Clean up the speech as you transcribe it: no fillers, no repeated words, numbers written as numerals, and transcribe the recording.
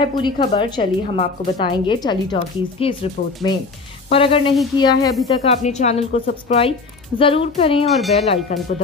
पूरी खबर चलिए हम आपको बताएंगे टेली टॉकीज की इस रिपोर्ट में। पर अगर नहीं किया है अभी तक आपने चैनल को सब्सक्राइब जरूर करें और बेल आइकन को।